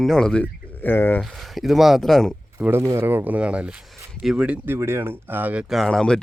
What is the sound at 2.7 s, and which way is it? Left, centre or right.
Speech, right.